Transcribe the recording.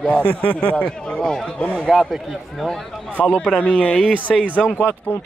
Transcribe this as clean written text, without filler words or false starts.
Gato, cuidado. Não, dando um gato aqui, senão... Falou pra mim aí, seisão 4.1.